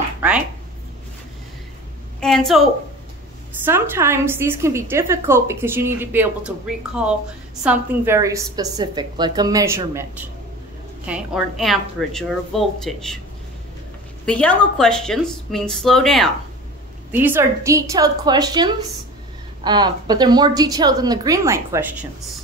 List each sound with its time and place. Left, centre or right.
2.1 s a sound: centre
3.6 s a woman's voice: centre
14.2 s a woman's voice: centre
17.1 s a woman's voice: centre